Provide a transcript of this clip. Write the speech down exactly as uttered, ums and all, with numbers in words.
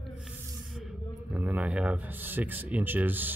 And then I have six inches.